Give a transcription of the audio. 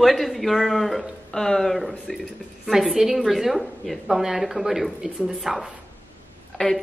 What is your city? My city in Brazil? Yes. Balneário Camboriú. It's in the south.